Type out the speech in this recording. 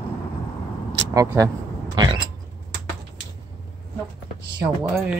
Okay. Nope. Hello.